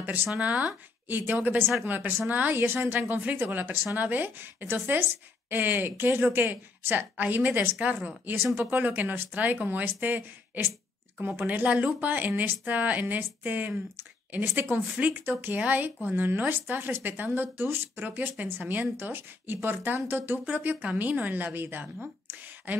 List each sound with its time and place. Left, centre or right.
0.0 s speech: right
2.5 s speech: right